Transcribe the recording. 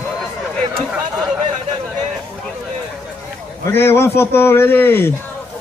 Okay, one photo ready.